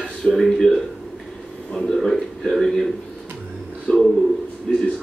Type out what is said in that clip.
Swelling here on the right perineum. So this is